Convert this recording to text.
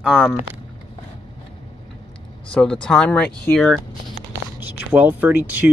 So the time right here, it's 12:32.